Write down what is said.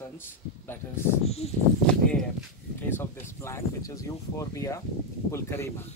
That is there in case of this plant, which is Euphorbia pulcherrima.